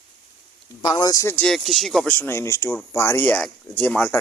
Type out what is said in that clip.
বাংলাদেশের যে কৃষি গবেষণা ইনস্টিটিউট বাড়ি এক যে মালটা।